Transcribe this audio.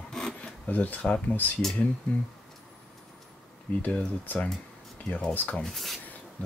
Also der Draht muss hier hinten wieder sozusagen hier rauskommen.